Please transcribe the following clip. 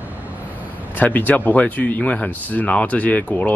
才比较不会去因为很湿，然后这些果肉。